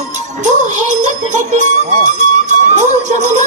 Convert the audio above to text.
वो है नटखट, वो।